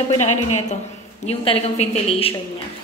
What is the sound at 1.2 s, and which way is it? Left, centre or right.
A woman's voice, left.